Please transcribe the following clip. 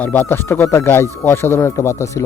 আর বাতাসটা কথা গাইস, অসাধারণ একটা বাতাস ছিল।